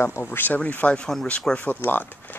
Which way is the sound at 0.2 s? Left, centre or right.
Left.